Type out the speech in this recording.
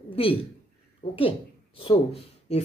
B. Okay, so if